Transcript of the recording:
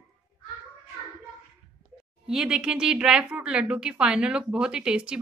ये देखें जी, dry fruit Laddu की फाइनल लुक बहुत ही टेस्टी।